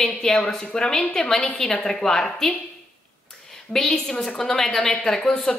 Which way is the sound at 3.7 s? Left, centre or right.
Left.